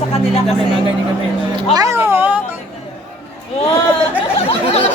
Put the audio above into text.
Sa kanila kasi. Bagay ni kami. Ay, oo. Wow.